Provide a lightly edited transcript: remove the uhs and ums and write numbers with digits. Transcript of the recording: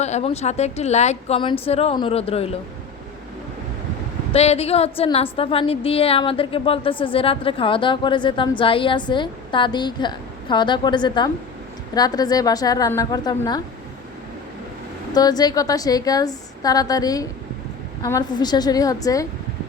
এবং সাথে একটি লাইক কমেন্টসেরও অনুরোধ রইল। তো এদিকে হচ্ছে নাস্তা পানি দিয়ে আমাদেরকে বলতেছে যে রাত্রে খাওয়া দাওয়া করে যেতাম, যাই আছে তা দিয়েই খাওয়া দাওয়া করে যেতাম, রাত্রে যে বাসায় আর রান্না করতাম না। তো যেই কথা সেই কাজ, তাড়াতাড়ি আমার ফুফি শাশুড়ি হচ্ছে।